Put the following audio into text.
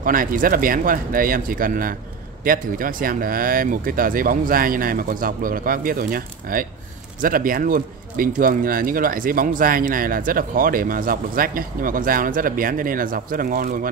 Con này thì rất là bén quá này. Đây em chỉ cần là test thử cho bác xem đấy, một cái tờ giấy bóng dai như này mà còn dọc được là các bác biết rồi nhá. Đấy, rất là bén luôn. Bình thường là những cái loại giấy bóng dai như này là rất là khó để mà dọc được rách nhé, nhưng mà con dao nó rất là bén cho nên là dọc rất là ngon luôn.